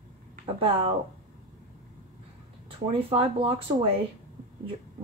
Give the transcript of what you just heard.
About 25 blocks away.